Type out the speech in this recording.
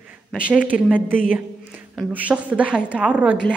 مشاكل مادية، انه الشخص ده هيتعرض.